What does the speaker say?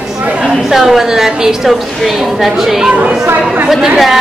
So whether that be silk screens, etching, lithograph.